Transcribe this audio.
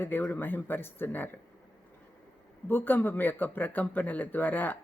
దేవుడు మహింపరుస్తున్నారు. భూకంపం యొక్క ప్రకంపనల ద్వారా.